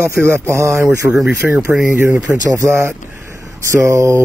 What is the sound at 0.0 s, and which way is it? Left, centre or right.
Speech, right.